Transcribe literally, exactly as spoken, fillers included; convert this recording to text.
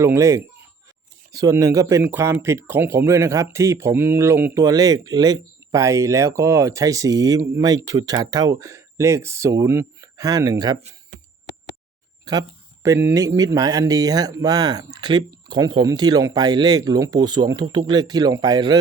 ลงเลข ส่วนหนึ่งก็เป็นความผิดของผมด้วยนะครับ ที่ผมลงตัวเลขเล็กไปแล้วก็ใช้สีไม่ฉุดฉาดเท่าเลข ศูนย์ห้าหนึ่ง ครับ ครับเป็นนิมิตหมายอันดีฮะว่าคลิปของผมที่ลงไปเลขหลวงปู่สวงทุก ๆ เลขที่ลงไปเริ่ม